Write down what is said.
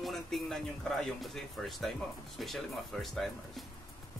Munang tingnan yung karayom kasi first time mo, especially mga first timers.